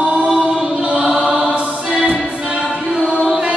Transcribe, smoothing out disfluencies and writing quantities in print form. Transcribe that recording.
Mondo senza più.